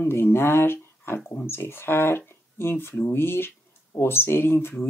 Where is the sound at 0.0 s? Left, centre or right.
Left.